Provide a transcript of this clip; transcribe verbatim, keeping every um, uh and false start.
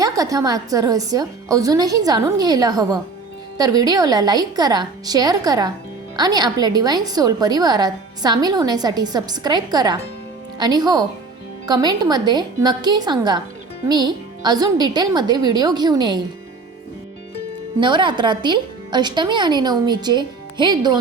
या कथामागचं रहस्य अजूनही जाणून घ्यायला हवं. तर व्हिडिओला लाईक करा, शेअर करा आणि आपल्या डिवाइन सोल परिवारात सामील होण्यासाठी सबस्क्राईब करा. आणि हो, कमेंटमध्ये नक्की सांगा, मी अजून डिटेलमध्ये व्हिडिओ घेऊन येईल. नवरात्रातील अष्टमी आणि नवमीचे हे दोन.